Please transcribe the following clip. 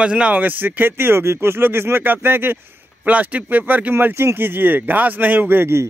समझना होगा, इससे खेती होगी। कुछ लोग इसमें कहते हैं कि प्लास्टिक पेपर की मल्चिंग कीजिए, घास नहीं उगेगी।